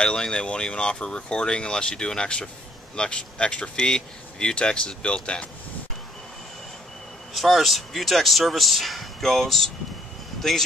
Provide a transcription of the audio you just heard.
Idling, they won't even offer recording unless you do an extra fee. VuTex is built in. As far as VuTex service goes, things